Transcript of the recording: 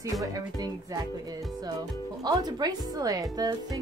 See what everything exactly is. So, oh, it's a bracelet. The thing.